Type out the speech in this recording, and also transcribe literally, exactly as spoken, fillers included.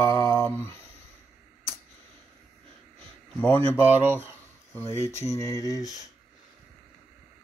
Um, ammonia bottle from the eighteen eighties.